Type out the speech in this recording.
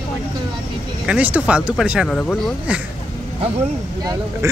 कोई बात नहीं, ठीक है। कनिष्ठ तू फालतू परेशान हो रहा है, बोल बोल। हाँ बोल, डायलॉग बोल।